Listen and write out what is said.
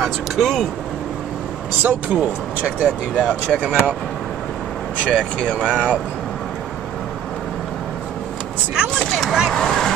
Are cool. So cool. Check that dude out. Check him out. Check him out. Let's see. I want that bright.